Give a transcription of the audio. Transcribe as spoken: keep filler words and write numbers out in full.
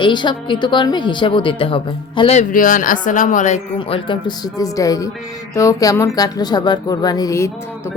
এই সব কৃতকর্মের হিসাবও দিতে হবে। হ্যালো এভরিওয়ান, আসসালামু আলাইকুম, welcome to Smriti's diary. তো কেমন কাটলো সবার কোরবানির ঈদ? তো।